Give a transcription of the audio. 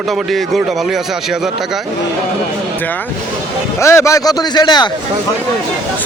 মোটামুটি গরুটা ভালোই আছে 80,000 টাকায়। হ্যাঁ, এই ভাই কত নিছে এটা?